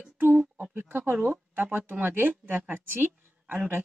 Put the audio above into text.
একটু অপেক্ষা করো, তারপর তোমাদের দেখাচ্ছি আলুটা।